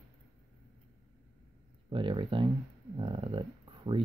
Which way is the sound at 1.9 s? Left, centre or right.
Centre.